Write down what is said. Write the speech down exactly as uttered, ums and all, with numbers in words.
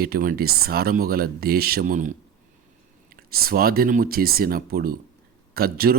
ఎటువంటి సారము గల దేశమును స్వాధీనము చేసినప్పుడు ఖర్జూర.